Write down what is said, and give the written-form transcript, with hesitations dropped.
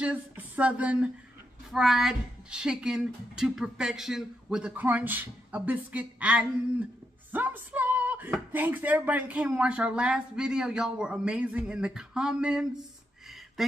Southern fried chicken to perfection with a crunch, a biscuit, and some slaw. Thanks to everybody that came and watched our last video. Y'all were amazing in the comments.